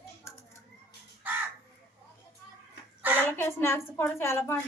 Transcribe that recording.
పిల్లలకి స్నాక్స్ కూడా చాలా బాగుంటుంది.